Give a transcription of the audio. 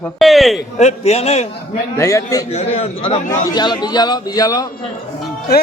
એ પેને. નહીં હતી. બીજા લો, બીજા લો, બીજા લો.